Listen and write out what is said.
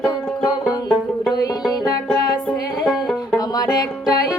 দুঃখ বন্ধু রইলি না কাছে, আমার একটাই।